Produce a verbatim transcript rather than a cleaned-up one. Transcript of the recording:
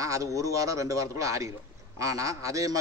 அது ஒரு வாரம் ரெண்டு வாரத்துக்குள்ளே ஆறிடும். ஆனால் அதே மாதிரி.